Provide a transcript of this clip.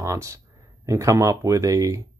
And come up with a